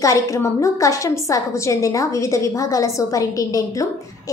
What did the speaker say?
కార్యక్రమంలో కస్టమ్స్ శాఖకు చెందిన వివిధ విభాగాల సూపరింటెండెంట్లు,